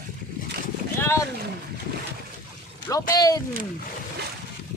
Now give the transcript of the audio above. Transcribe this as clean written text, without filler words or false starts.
Ayan. Bluefin.